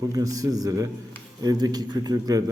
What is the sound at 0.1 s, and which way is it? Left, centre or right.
A man's voice, centre.